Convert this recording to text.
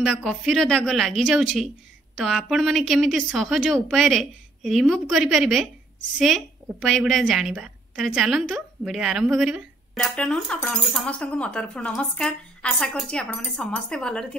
କିମ୍ବା କଫିର ଦାଗ ଲାଗିଯାଉଛି, ତ ଆପଣମାନେ କେମିତି ସହଜ ଉପାୟରେ ରିମୁଭ୍ କରିପାରିବେ, ସେ ଉପାୟ ଗୁଡ଼ା ଜାଣିବା। ତାହେଲେ ଚାଲନ୍ତୁ ଭିଡ଼ିଓ ଆରମ୍ଭ କରିବା। ଗୁଡ୍ ଆଫ୍ଟରନୁନ୍, ଆପଣମାନଙ୍କୁ ସମସ୍ତଙ୍କୁ ମୋ ତରଫରୁ ନମସ୍କାର। ଆଶା କରୁଛି ଆପଣମାନେ ସମସ୍ତେ ଭଲରେ ଥିବେ।